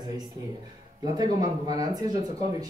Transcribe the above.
Zaistnieje. Dlatego mam gwarancję, że cokolwiek.